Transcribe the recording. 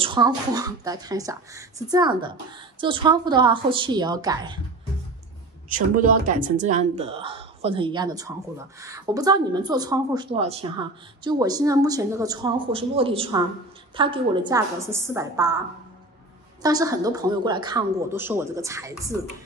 窗户大家看一下，是这样的，这个窗户的话，后期也要改，全部都要改成这样的，换成一样的窗户了。我不知道你们做窗户是多少钱哈？就我现在目前这个窗户是落地窗，他给我的价格是480，但是很多朋友过来看过，都说我这个材质。